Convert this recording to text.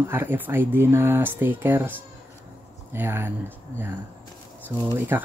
RFID na stickers. Ayan. Ayan. So,